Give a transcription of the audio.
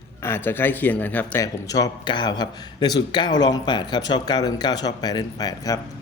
อาจจะใกล้เคียงกันครับ แต่ผมชอบ 9 ครับในสุด 9 รอง 8 ครับ ชอบ 9 เล่น 9 ชอบ 8 เล่น 8 ครับ